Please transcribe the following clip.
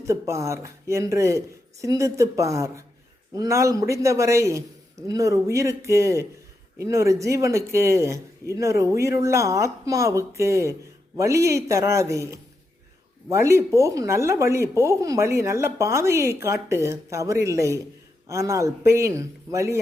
பார் என்று சிந்தித்து பார். உன்னால் முடிந்தவரை இன்னொரு உயிருக்கு, இன்னொரு ஜீவனுக்கு, இன்னொரு உயிருள்ள ஆத்மாவுக்கு வலியை தராதே. வழி போகும், நல்ல வழி போகும் வழி, நல்ல பாதையை காட்டு, தவறில்லை. ஆனால் பெயின், வலி.